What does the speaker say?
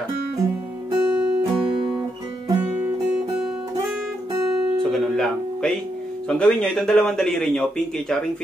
So, ganun lang. Okay? So, ang gawin nyo, itong dalawang daliri nyo, pinky at ring